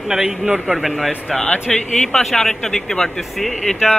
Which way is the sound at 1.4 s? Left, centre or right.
Left.